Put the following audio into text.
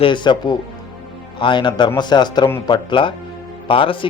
దేశపు ఆయన ధర్మశాస్త్రము పట్ల పారసీక.